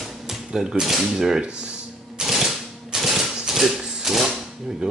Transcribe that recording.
That good cheeser, it sticks. Well, here we go.